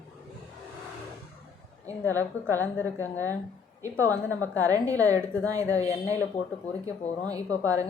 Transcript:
இந்த அளவுக்கு கலந்துருக்குங்க. இப்போ வந்து நம்ம கரண்டியில் எடுத்து தான் இதை எண்ணெயில் போட்டு பொரிக்க போகிறோம். இப்போ பாருங்கள்.